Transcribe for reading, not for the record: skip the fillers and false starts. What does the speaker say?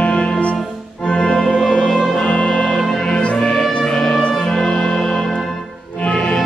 Wondrous things has done.